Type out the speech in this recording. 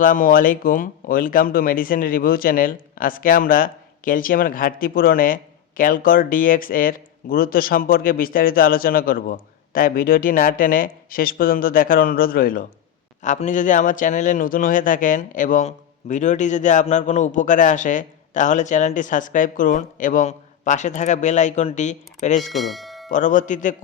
আসসালামু আলাইকুম, welcome to medicine review channel. আজকে আমরা ক্যালসিয়ামের ঘাটতি পূরণে ক্যালকর ডিএক্স এর গুরুত্ব সম্পর্কে বিস্তারিত আলোচনা করব। তাই ভিডিওটি না টেনে শেষ পর্যন্ত দেখার অনুরোধ রইল। আপনি যদি আমার চ্যানেলে নতুন হয়ে থাকেন এবং ভিডিওটি যদি আপনার কোনো উপকারে আসে, তাহলে চ্যানেলটি সাবস্ক্রাইব করুন এবং পাশে থাকা বেল আইকনটি প্রেস করুন। পরবর্তীতে।